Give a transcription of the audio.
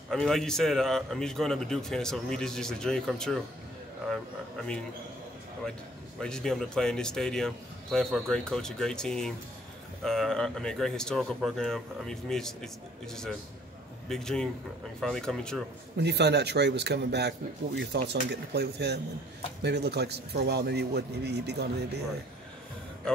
I mean, like you said, I'm just growing up a Duke fan, so for me, this is just a dream come true. I mean, like just being able to play in this stadium, playing for a great coach, a great team, I mean, a great historical program. I mean, for me, it's just a big dream, I mean, finally coming true. When you found out Trey was coming back, what were your thoughts on getting to play with him? And maybe it looked like for a while, maybe he wouldn't, maybe he'd be gone to the NBA. Right.